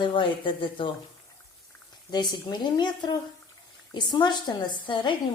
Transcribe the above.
Наливаєте де-то 10 мм і смажте на середньому.